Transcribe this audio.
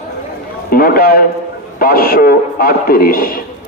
নোটায় 538।